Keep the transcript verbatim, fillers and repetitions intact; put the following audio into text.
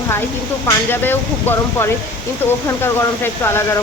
ভাই, কিন্তু পাঞ্জাবেও খুব গরম পড়ে, কিন্তু ওখানকার গরমটা একটু আলাদা।